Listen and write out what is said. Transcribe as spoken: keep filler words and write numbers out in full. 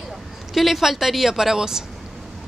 ¿Qué le faltaría para vos?